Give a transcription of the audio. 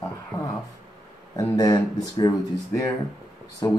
A half, and then the square root is there, so